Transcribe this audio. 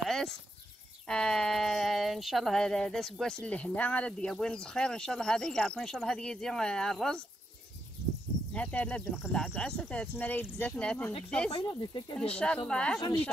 Ncallah d aseggas n lehna ara d-yawin lxir, ncallah ad ig Ṛebbi, ncallah ad yili rrezq. Hata la d-nqelleɛ ddɛas, hata tmara-yi-d zdat-neɣ ad ten-neddez. Ncallah.